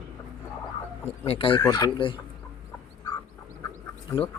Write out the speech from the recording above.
นี่แม่ไก่โคตรดุเลย ดู